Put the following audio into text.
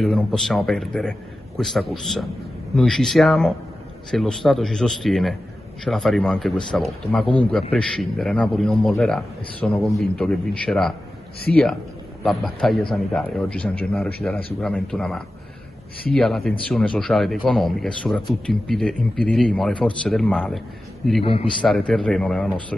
Che non possiamo perdere questa corsa. Noi ci siamo, se lo Stato ci sostiene ce la faremo anche questa volta, ma comunque a prescindere Napoli non mollerà e sono convinto che vincerà sia la battaglia sanitaria, oggi San Gennaro ci darà sicuramente una mano, sia la tensione sociale ed economica e soprattutto impediremo alle forze del male di riconquistare terreno nella nostra